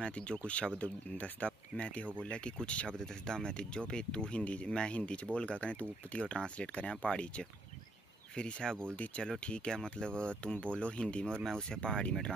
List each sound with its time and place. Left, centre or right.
0.0 s speech: left
3.0 s speech: centre
8.9 s speech: left